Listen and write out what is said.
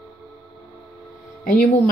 En je moet